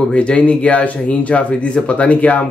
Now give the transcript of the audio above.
भेजा ही नहीं गया। शाहीन शाह अफरीदी से पता नहीं क्या हम।